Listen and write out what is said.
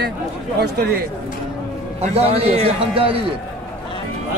خوش طلي. حمدانية، في حمدانية.